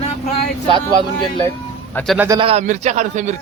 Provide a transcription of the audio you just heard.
7 वाजून गेलेले आहेत. आणि चना चना मिरच्या काढू. मिरच्या.